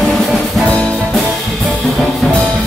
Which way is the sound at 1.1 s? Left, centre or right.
Centre.